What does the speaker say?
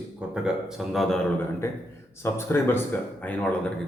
కొత్తగా చందాదారులుగా అంటే సబ్స్క్రైబర్స్గా అయిన వాళ్ళందరికీ.